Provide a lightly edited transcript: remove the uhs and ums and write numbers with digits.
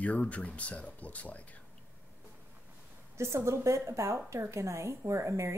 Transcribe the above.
Your dream setup looks like. Just a little bit about Dirk and I. We're a married